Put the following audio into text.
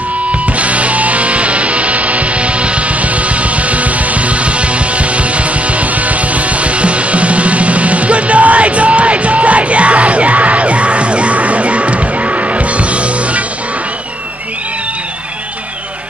Good night! Thank you!